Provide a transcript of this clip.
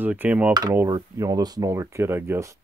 It came off an older, you know, this is an older kit, I guess.